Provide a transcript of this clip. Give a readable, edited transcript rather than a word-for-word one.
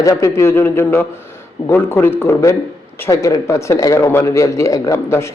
আজ আপনি প্রিয়জনের জন্য গোল্ড খরিদ করবেন, 6 ক্যারেট পাচ্ছেন 11 ওমানি রিয়াল দিয়ে 1 গ্রাম, 10।